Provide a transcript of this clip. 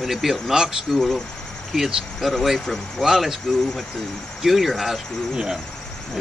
When they built Knox School, kids got away from Wiley School, went to junior high school. Yeah.